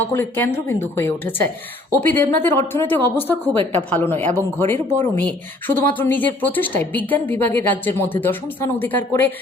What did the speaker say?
সকলের কেন্দ্রবিন্দু হয়ে উঠেছে। অপি দেবনাথের অর্থনৈতিক অবস্থা খুব একটা ভালো নয় এবং ঘরের বড় মেয়ে। শুধুমাত্র নিজের প্রচেষ্টায় বিজ্ঞান বিভাগের রাজ্যের মধ্যে দশম স্থান অধিকার করে।